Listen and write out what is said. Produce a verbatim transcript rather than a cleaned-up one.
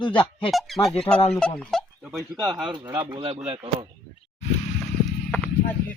તું જા હેઠ, માર જેઠાલાલ નું કામ છે. તો પછી શું કા હારું રડા બોલાય બોલાય કરો છો? આ.